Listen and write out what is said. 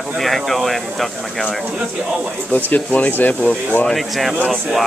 Bianco and Duncan McKellar. Let's get one example of why. One example of why.